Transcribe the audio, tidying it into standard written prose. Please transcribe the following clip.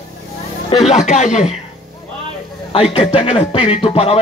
En la calle. Hay que estar en el espíritu para ver.